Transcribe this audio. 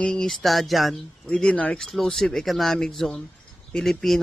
Nangingisda dyan within our exclusive economic zone, Filipino.